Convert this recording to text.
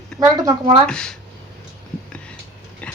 മേലോട്ട് നോക്ക് മോളെ.